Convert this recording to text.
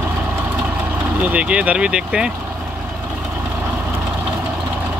ये देखिए इधर भी देखते हैं।